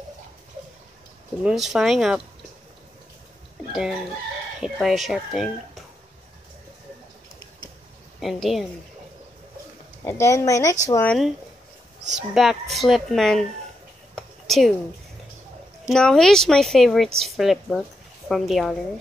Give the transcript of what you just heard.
The moon's flying up, then hit by a sharp thing, and the end. And then my next one is Backflip Man 2. Now here's my favorite flip book from the others.